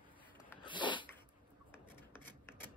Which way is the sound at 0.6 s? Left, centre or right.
Left.